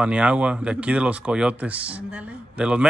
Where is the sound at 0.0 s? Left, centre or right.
Centre.